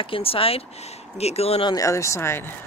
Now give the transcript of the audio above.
Back inside and get going on the other side.